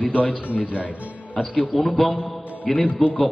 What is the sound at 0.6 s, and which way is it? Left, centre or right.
Speech, right.